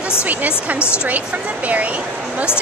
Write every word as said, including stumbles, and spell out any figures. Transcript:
The sweetness comes straight from the berry. Most